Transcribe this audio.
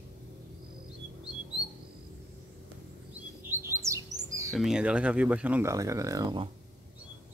A fêmea dela já veio baixando o galo já, galera, olha lá.